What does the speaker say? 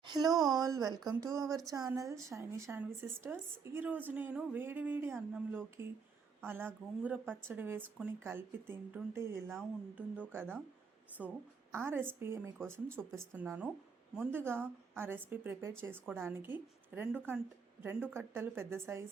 Hello all, welcome to our channel Shiny Shanvi Sisters. ఈరోజు నేను వేడివేడి అన్నంలోకి అలా గోంగూర పచ్చడి వేసుకుని కలిపి తింటుంటే ఎలా ఉంటుందో కదా. సో ఆ రెసిపీ మీకోసం చూపిస్తున్నాను. ముందుగా ఆ రెసిపీ ప్రిపేర్ చేసుకోవడానికి రెండు కట్టలు పెద్ద సైజ్.